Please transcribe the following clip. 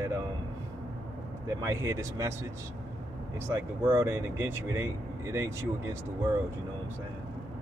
That might hear this message. It's like the world ain't against you. It ain't you against the world, you know what I'm saying?